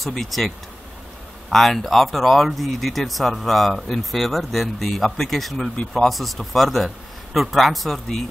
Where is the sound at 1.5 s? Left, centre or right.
Centre.